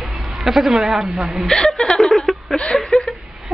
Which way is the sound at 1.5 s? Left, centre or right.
Centre.